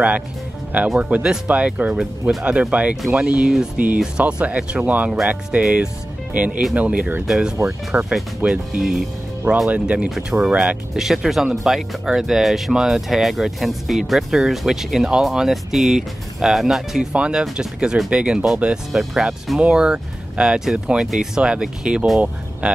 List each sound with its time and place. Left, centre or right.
0.9 s speech: centre